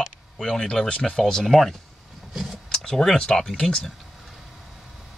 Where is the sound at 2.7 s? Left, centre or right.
Centre.